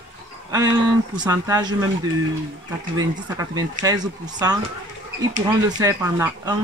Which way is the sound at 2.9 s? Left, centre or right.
Centre.